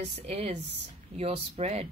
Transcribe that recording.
This is your spread.